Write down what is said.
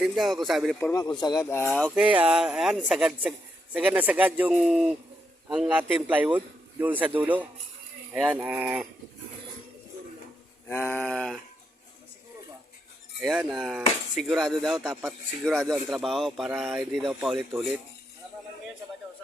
Daw, kung sabi ni Forma, kung sagad. Okay, ayan, sagad, sagad na sagad yung ang ating plywood doon sa dulo. Ayan, ayan, sigurado daw, dapat sigurado ang trabaho para hindi daw paulit-ulit.